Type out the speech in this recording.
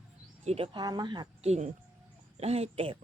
จิตพามาหักกิ่ง และให้แตก